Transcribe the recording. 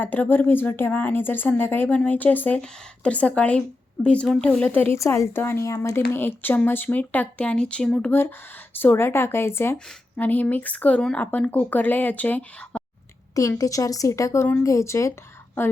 रात्रभर भिजवत ठेवा आणि जर संध्याकाळी बनवायचे असेल तर सकाळी भिजवून ठेवलं तरी चालतं. आणि यामध्ये मी 1 चम्मच मीठ टाकते आणि चिमूटभर सोडा टाकायचे आहे आणि हे मिक्स करून आपण कुकरला याचे 3 ते 4 सीट्या करून घ्यायचे आहेत.